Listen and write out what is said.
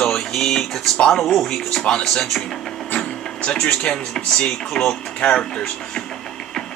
So he could spawn. Ooh, he could spawn a sentry. Sentries can see cloaked characters.